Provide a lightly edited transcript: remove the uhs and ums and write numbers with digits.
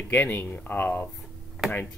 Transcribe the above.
Beginning of